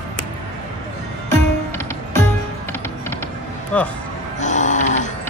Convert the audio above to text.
Ugh.